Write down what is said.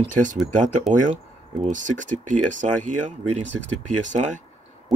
Test without the oil, it was 60 psi here, reading 60 psi.